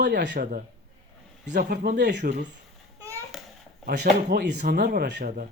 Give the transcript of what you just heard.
Var ya aşağıda. Biz apartmanda yaşıyoruz. Aşağıda insanlar var aşağıda.